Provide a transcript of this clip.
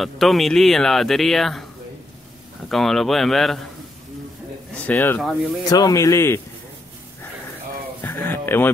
Tommy Lee en la batería, como lo pueden ver, señor Tommy Lee. Es muy